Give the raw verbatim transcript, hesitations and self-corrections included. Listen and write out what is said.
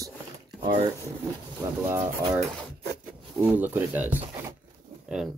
Art, blah blah, art. Ooh, look what it does. And